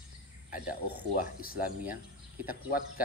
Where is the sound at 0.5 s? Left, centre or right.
Left.